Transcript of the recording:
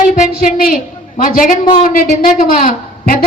pension ని మా జగన్మోహన్ రెడ్డి ఇందాక మా పెద్ద